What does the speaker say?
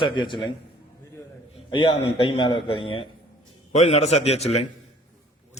சாத்தியாச்சு இல்லைங்க ஐயா? நீங்க கை மேல இருக்காதீங்க. கோயில் நட சாத்தியாச்சு இல்லைங்க?